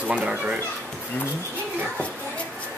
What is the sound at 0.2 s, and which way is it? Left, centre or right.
Speech, centre.